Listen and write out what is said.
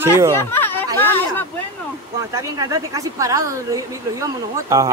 Chivo. Es más bueno. Cuando está bien grandote, casi parado, lo íbamos nosotros. Ajá.